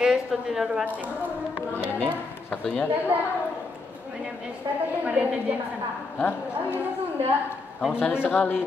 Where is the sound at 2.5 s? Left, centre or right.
Centre.